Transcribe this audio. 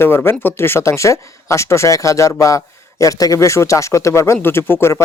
পারবেন। প্রতি শতাংশে 800, 1000 বা এর থেকে বেশিও চাষ করতে পারবেন। দুটি পুকুরের।